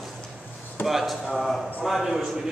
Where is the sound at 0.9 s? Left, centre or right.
Centre.